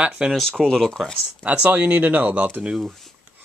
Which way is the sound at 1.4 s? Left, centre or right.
Right.